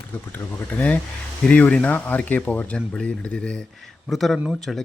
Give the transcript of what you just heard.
ಮೃತಪಟ್ಟಿರುವ ಘಟನೆ ಹಿರಿಯೂರಿನ RK ಪವರ್ಜನ್ ಬಳಿ ನಡೆದಿದೆ. ಮೃತರನ್ನು ಚಳ್ಳಕೆರೆ.